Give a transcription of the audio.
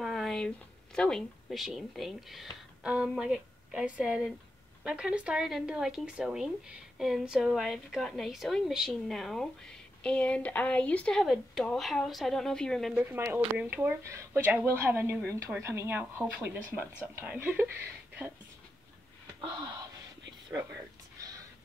My sewing machine thing. Like I said, I've kind of started into liking sewing, and so I've gotten a sewing machine now. And I used to have a dollhouse. I don't know if you remember from my old room tour, which I will have a new room tour coming out hopefully this month sometime. Because, oh, my throat hurts.